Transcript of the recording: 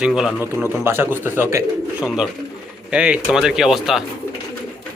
নতুন নতুন বাসা খুঁজতেছে। ওকে, সুন্দর। এই, তোমাদের কি অবস্থা?